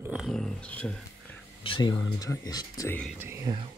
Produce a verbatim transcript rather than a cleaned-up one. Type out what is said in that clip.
So, see if I can take this D V D out.